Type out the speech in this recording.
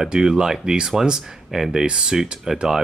I do like these ones, and they suit a dive.